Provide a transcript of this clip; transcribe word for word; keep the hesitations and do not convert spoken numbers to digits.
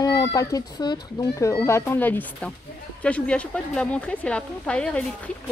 Paquet de feutres, donc euh, on va attendre la liste. Tiens, j'oublie à chaque fois de vous la montrer, c'est la pompe à air électrique.